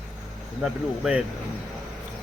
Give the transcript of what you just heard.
ผมได้เป็นลูกเบส